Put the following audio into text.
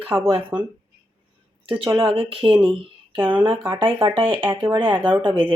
খাবো এখন। তো চলো আগে খেয়ে নিই, কেননা কাটায় কাটায় একেবারে 11টা বেজে।